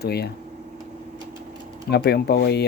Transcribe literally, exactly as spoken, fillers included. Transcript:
To ya. Nga pa yung paway.